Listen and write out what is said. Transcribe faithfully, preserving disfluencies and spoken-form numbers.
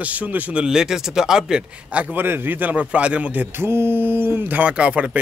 সুন্দর সুন্দর লেটেস্ট তো আপডেট একেবারে রিজনেবল প্রাইজের মধ্যে ধুম ধামাকা অফারে।